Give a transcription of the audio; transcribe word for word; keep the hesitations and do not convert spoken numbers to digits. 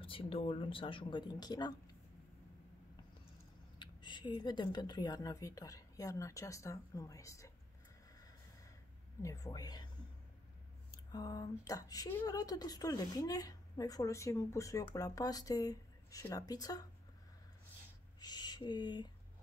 Puțin două luni să ajungă din China. Și vedem pentru iarna viitoare. Iarna aceasta nu mai este nevoie. Uh, da, și arată destul de bine. Noi folosim busuiocul la paste și la pizza. Și